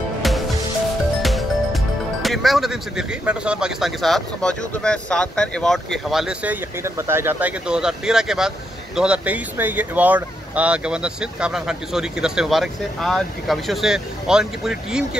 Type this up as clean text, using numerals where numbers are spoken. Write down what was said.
जी, मैं हूं नदीम सिद्दीकी, मेट्रो 7 पाकिस्तान के साथ मौजूद हूं मैं साद खान अवार्ड के हवाले से। यकीनन बताया जाता है कि 2013 के बाद 2023 में ये अवार्ड गवर्नर सिंध कामरान खान टेसोरी की दस्ते मुबारक से आज की काविशों से और इनकी पूरी टीम के।